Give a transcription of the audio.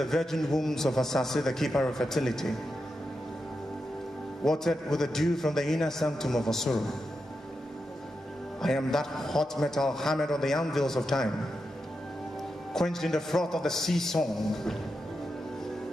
The virgin wombs of Asase, the keeper of fertility, watered with the dew from the inner sanctum of Osoro. I am that hot metal hammered on the anvils of time, quenched in the froth of the sea song.